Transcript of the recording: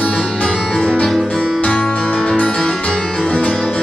(no speech)